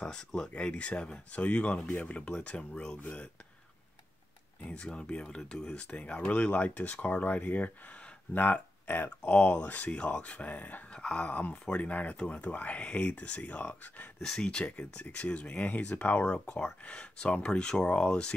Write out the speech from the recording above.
Look, 87. So you're going to be able to blitz him real good. He's going to be able to do his thing. I really like this card right here. Not at all a Seahawks fan. I'm a 49er through and through. I hate the Seahawks. The Sea Chickens, excuse me. And he's a power-up card. So I'm pretty sure all the Sea